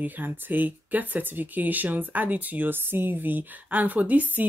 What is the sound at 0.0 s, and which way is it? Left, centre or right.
Speech, right.